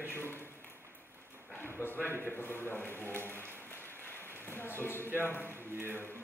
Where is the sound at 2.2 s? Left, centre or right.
Left.